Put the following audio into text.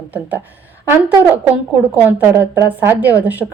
ಅಂತಂತ. ಅಂಥವ್ರು ಕೊಂಕು ಹುಡ್ಕೋವಂಥವ್ರ ಹತ್ರ ಸಾಧ್ಯವಾದಷ್ಟು.